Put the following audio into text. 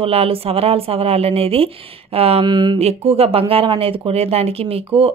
తులాలు సవరాలు సవరాలు అనేది ఎక్కువగా బంగారం అనేది కొనేదానికి మీకు.